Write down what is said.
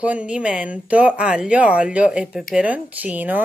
Condimento aglio, olio e peperoncino.